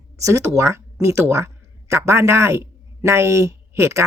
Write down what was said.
ซื้อตั๋วมีตั๋วกลับบ้านได้ในเหตุการณ์